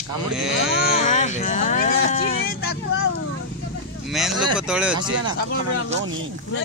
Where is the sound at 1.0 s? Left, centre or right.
Left.